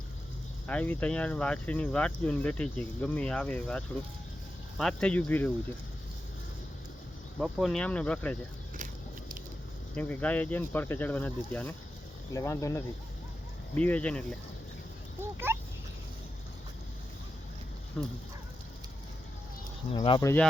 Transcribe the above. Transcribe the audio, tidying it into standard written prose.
આવી તૈયાર વાછડીની વાટ જોઈને બેઠી છે કે ગમે આવે વાછડું, માથે જ ઊભી રહેવું છે. બપોરની આમને રખડે છે, કેમ કે ગાય છે ને પડખે ચડવા નથી દેતી આને, એટલે વાંધો નથી, બીવે છે ને એટલે. હવે આપણે જ્યાં.